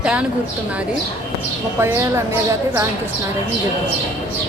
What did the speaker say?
Fan గుర్తున్నది. 30,000 majority రామకృష్ణారెడ్డిని గెలిపిస్తాం.